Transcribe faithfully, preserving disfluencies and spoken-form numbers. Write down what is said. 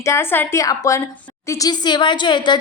त्यासाठी आपण तिची सेवा जी आहे तर.